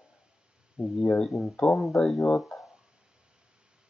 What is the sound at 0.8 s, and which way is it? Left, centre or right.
Speech, right.